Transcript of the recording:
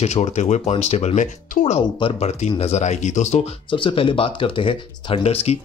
छोड़ते हुए points table में थोड़ा ऊपर बढ़ती नजर आएगी। दोस्तों सबसे पहले बात करते हैं थंडर्स की।